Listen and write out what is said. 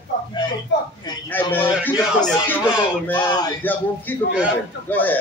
Fuck you. So fuck you. Hey, man, keep it moving. Keep it moving, man. The devil, keep it moving. Go ahead.